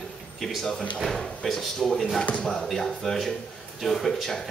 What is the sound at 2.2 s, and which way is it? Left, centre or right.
Speech, left.